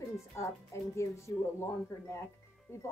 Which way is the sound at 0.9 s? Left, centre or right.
Left.